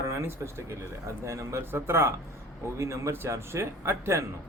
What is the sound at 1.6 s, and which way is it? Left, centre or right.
Speech, right.